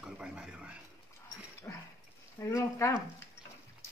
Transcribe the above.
ପାଣି ବାହାରିଗଲା। काम।